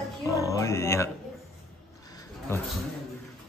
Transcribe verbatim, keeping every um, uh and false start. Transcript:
Oh iya.